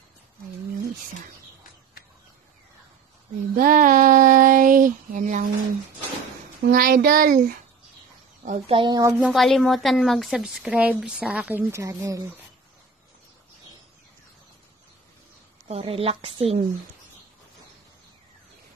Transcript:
Ayun yung isa. Bye-bye! Yan lang mga idol. Huwag niyong kalimutan mag-subscribe sa aking channel. For relaxing.